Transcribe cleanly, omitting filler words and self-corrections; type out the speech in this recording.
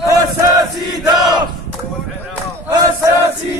أساتذة أساتذة.